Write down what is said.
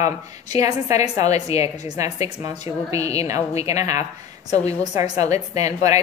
She hasn't started solids yet because she's not 6 months. She will be in a week and a half. So we will start solids then. But I